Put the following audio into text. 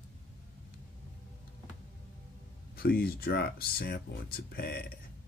Please drop sample into pad.